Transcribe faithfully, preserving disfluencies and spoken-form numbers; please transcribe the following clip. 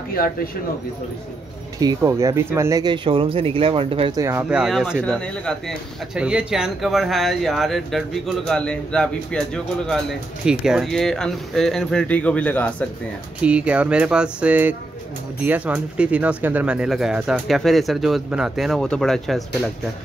की अल्टरेशन होगी थोड़ी सी। ठीक हो गया। अभी समझ लें कि शोरूम से निकला है one two five, तो यहाँ पे आ गया सीधा। नहीं लगाते हैं। अच्छा, ये चैन कवर है यार, डर्बी को लगा लें, रावी पियाजो को लगा लें। ठीक है। और ये इन्फिनिटी को भी लगा सकते हैं। ठीक है। और मेरे पास G S one fifty थी ना, उसके अंदर मैंने लगाया था। कैफे रेसर जो बनाते हैं ना, वो तो बड़ा अच्छा इस पर लगता है।